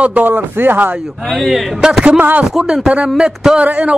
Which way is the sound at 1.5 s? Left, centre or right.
Centre.